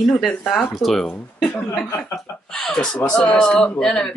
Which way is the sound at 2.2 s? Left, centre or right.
Centre.